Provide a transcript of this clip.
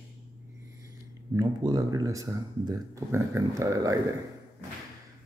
No pude abrir esa de esto que entra el aire.